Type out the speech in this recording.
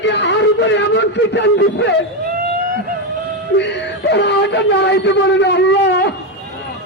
আর উপরে এমন পিটান দিচ্ছে, তারা ওটা দাঁড়াইতে পারে না। আল্লাহ।